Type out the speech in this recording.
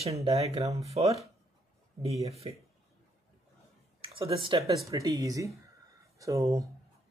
Diagram for DFA. So this step is pretty easy. So